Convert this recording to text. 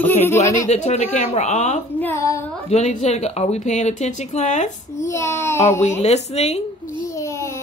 Okay, do I need to turn the camera off? No. Do I need to turn the, are we paying attention, class? Yes. Are we listening? Yes.